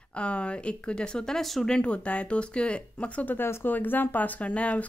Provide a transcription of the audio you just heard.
एक जैसे होता है ना, स्टूडेंट होता है तो उसके मकसद होता है उसको एग्ज़ाम पास करना है।